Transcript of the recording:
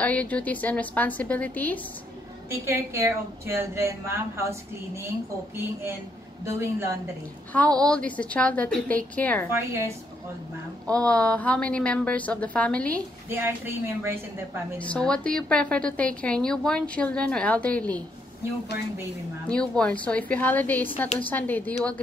Are your duties and responsibilities? Take care of children, ma'am, house cleaning, cooking, and doing laundry. How old is the child that you take care? 4 years old, ma'am. How many members of the family? There are 3 members in the family, ma'am. So what do you prefer to take care, newborn children or elderly? Newborn baby, ma'am. Newborn. So if your holiday is not on Sunday, do you agree?